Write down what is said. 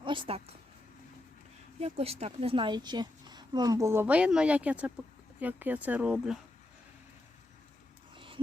Ось так. Якось так. Не знаю, чи вам було видно, як я це роблю.